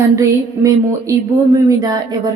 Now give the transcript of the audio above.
తండ్రి, మేము ఈ భూమి మీద ఎవరి